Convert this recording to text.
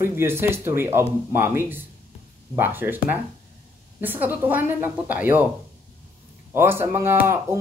Previous history of Mamigs, bashers na. Nasa katotohanan lang po tayo. O sa mga